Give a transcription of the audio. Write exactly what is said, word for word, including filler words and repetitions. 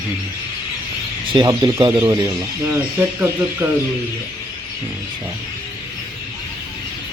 Sheikh Abdul Khader വലിയുള്ള. Sheikh Abdul Khader. ഇൻഷാ അല്ലാ.